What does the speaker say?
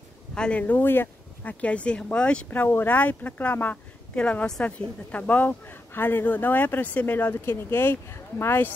Aleluia. Aqui as irmãs para orar e para clamar pela nossa vida, tá bom? Aleluia. Não é para ser melhor do que ninguém, mas